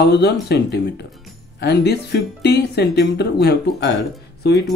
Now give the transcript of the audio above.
1000 centimeter, and this 50 centimeter we have to add, so it